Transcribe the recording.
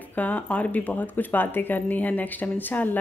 का और भी बहुत कुछ बातें करनी है नेक्स्ट टाइम इंशाअल्लाह।